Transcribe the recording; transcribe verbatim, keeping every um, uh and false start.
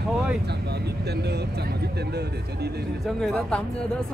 Thôi. Chạm vào deep tender, chạm vào deep tender để cho đi lên. Cho người ta tắm cho đỡ.